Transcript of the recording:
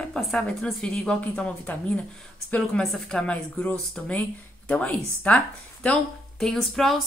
Vai passar, vai transferir igual quem toma vitamina, os pelos começam a ficar mais grosso também. Então é isso, tá? Então, tem os prós.